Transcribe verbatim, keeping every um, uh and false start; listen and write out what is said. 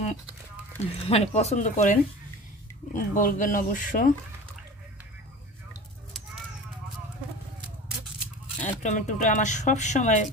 মানে পছন্দ করেন বলবেন অবশ্য। আর টমেটোটা আমার সব সময়।